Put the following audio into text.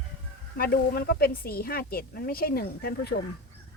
มาดูมันก็เป็น457มันไม่ใช่1ท่านผู้ชม